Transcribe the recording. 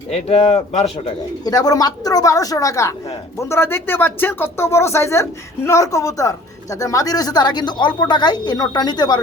এটা 1200 টাকা। এটা পুরো মাত্র 1200 টাকা। হ্যাঁ। বন্ধুরা দেখতে পাচ্ছেন কত বড় সাইজের নর কবুতর, যাদের মাদি রয়েছে তারা কিন্তু অল্প টাকায় এই নটটা নিতে পারবে।